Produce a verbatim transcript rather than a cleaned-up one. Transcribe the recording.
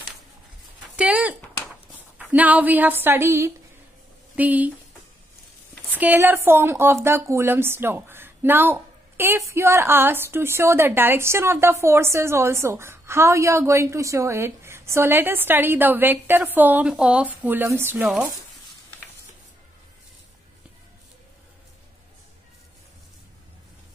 Till now we have studied the scalar form of the Coulomb's law. Now if you are asked to show the direction of the forces also, how you are going to show it? So let us study the vector form of Coulomb's law.